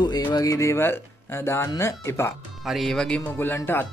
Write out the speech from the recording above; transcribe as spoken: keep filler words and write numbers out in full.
ඒ වගේ දේවල් දාන්න එපා. හරි, ඒ වගේම ඔයගොල්ලන්ට.